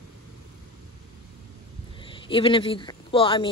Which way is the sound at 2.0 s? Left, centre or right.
Centre.